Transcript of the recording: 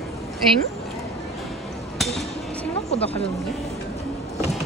엥? 생각보다 가벼운데?